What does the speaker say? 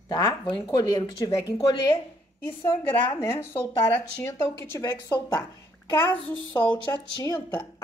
Tá? Vou encolher o que tiver que encolher e sangrar, né? Soltar a tinta o que tiver que soltar. Caso solte a tinta,